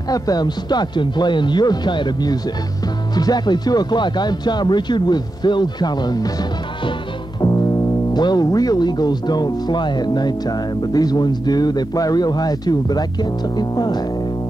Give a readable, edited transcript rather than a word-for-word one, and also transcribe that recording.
FM Stockton playing your kind of music. It's exactly 2 o'clock. I'm Tom Richard with Phil Collins. Well, real Eagles don't fly at nighttime, but these ones do. They fly real high, too, but I can't tell you why.